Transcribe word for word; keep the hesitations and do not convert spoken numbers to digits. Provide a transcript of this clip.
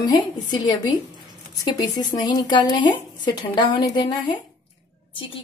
है, इसीलिए अभी इसके पीसेस नहीं निकालने हैं, इसे ठंडा होने देना है। चिक्की।